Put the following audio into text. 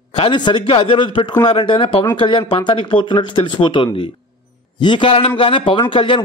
కానీ సరిగ్గా అదే రోజు పెట్టుకున్నారంటేనే పవన్ కళ్యాణ్ పంతానికి పోతున్నట్లు తెలిసిపోతోంది. ఈ కారణంగానే పవన్ కళ్యాణ్.